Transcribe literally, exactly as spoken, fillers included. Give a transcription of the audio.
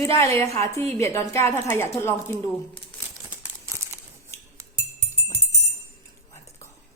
ได้เลยนะคะ ที่เบียดดอนก้าถ้าใครอยากทดลองกินดู